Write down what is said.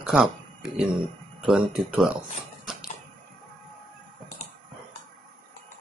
Cup in 2012.